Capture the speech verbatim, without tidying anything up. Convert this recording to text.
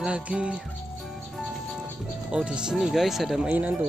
Lagi. Oh, di sini guys ada mainan tuh.